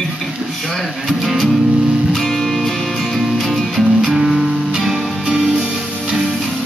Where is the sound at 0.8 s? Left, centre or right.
Centre.